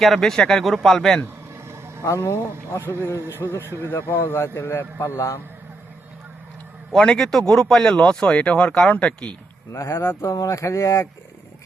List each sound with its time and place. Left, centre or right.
0.0 s speech: centre
1.5 s vehicle: right
2.0 s speech: left
6.9 s speech: centre
9.7 s speech: left
10.5 s speech: left